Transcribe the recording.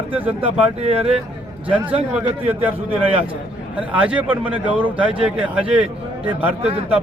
Bharatiya Janata party અરે જનસંઘ વખતથી અત્યાર સુધી રહ્યા છે અને આજે પણ મને ગૌરવ થાય છે કે આજે એ ભારતીય જનતા.